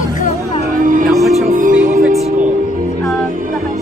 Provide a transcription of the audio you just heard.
Now, what's your favorite school? The high